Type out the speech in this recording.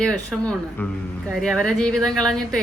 വിഷമമാണ്. കാര്യം അവരെ ജീവിതം കളഞ്ഞിട്ട്.